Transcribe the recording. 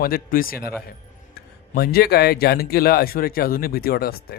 Twist येणार आहे. म्हणजे काय, जानकीला ऐश्वर्याची अजूनही भीती वाटत असते.